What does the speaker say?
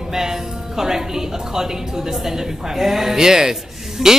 Correctly according to the standard requirement. Yes.